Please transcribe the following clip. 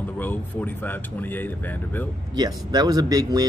On the road, 45-28 at Vanderbilt. Yes, that was a big win.